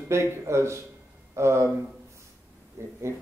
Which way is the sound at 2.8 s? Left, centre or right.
Right.